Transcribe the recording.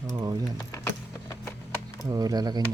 So, yan. So, lalagay nyo.